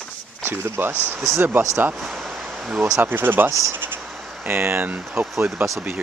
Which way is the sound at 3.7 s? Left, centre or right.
Right.